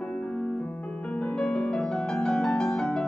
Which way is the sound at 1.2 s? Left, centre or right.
Left.